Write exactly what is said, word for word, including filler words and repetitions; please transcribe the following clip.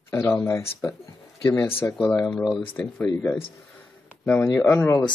at all nice, but give me a sec while I unroll this thing for you guys. Now when you unroll a